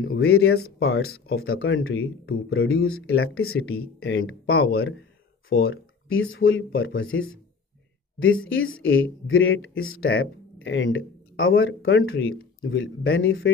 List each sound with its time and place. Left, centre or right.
0.2 s speech: left
0.6 s speech: left
3.5 s speech: left
4.6 s speech: left
5.6 s speech: left